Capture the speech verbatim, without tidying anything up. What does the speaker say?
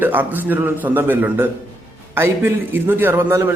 അർദ്ധ സെഞ്ചുറികളും സ്വന്തം പേരിലുണ്ട്. I P എല്ലിൽ ഇരുന്നൂറ്റി അറുപത്തിനാല്.